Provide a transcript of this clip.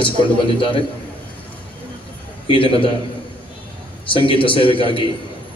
ನಡೆಸಿಕೊಂಡು ಬಂದಿದ್ದಾರೆ. ಈ ದಿನದ ಸಂಗೀತ ಸೇವೆಗಾಗಿ.